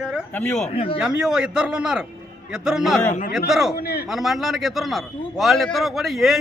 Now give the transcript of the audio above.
MEO ఇద్దరు ఉన్నారు, ఇద్దరు మన మండలానికి ఇద్దరు ఉన్నారు. వాళ్ళిద్దరూ కూడా ఏం